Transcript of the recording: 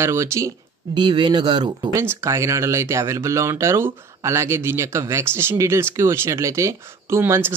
వచ్చి డి వేణు గారు. ఫ్రెండ్స్, కాకినాడలో అయితే అవైలబుల్లో ఉంటారు. అలాగే దీని యొక్క వ్యాక్సినేషన్ డీటెయిల్స్కి వచ్చినట్లయితే 2 మంత్స్కి.